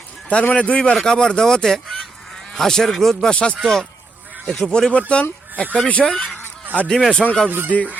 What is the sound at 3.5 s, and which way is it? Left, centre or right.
Speech, centre.